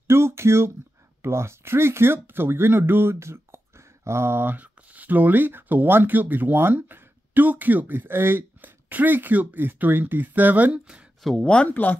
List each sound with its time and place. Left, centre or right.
0.0 s speech: right
11.2 s speech: centre